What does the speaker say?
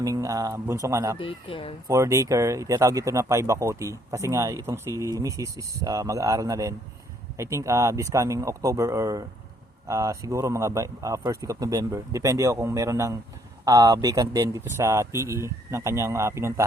Aming bunsong anak Daycare. For daycare. Itinatawag ito na Päiväkoti kasi nga itong si Mrs. is mag-aaral na rin. I think this coming October or siguro mga first week of November. Depende kung meron ng vacant din dito sa TE ng kanyang pinuntahan.